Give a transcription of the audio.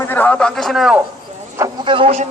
분들이 하나도 안 계시네요. 중국에서 오신.